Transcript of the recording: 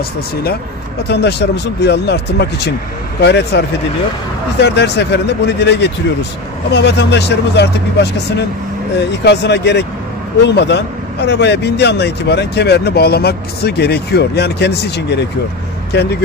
Vasıtasıyla vatandaşlarımızın duyarlılığını arttırmak için gayret sarf ediliyor. Bizler de her seferinde bunu dile getiriyoruz. Ama vatandaşlarımız artık bir başkasının ikazına gerek olmadan arabaya bindiği andan itibaren kemerini bağlaması gerekiyor. Yani kendisi için gerekiyor. Kendi